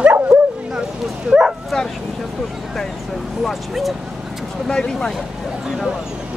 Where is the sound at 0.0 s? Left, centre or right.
Right.